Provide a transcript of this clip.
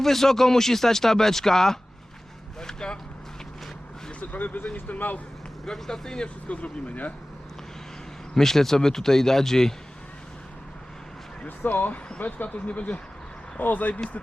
Wysoko musi stać ta beczka. Beczka jeszcze trochę wyżej niż ten mały. Grawitacyjnie wszystko zrobimy, nie? Myślę, co by tutaj dać jej. Wiesz co, beczka to już nie będzie. O, zajebisty.